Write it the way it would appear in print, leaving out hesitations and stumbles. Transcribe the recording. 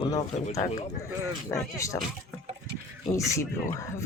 Nowym, tak? Na jakiejś tam misji był.